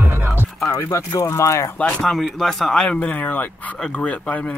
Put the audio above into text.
All right, we about to go in Meijer. Last time I haven't been in here like a grip. I haven't been